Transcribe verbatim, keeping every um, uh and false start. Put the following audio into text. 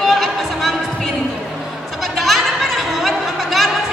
At masamang espiritu. Sa pagdaan ng panahon, ang pag-aarang.